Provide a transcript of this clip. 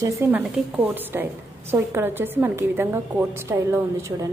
వచ్చేసి మనకి coat style. So ఇక్కడ వచ్చేసి మనకి ఈ విధంగా కోట్ స్టైల్లో ఉంది చూడండి.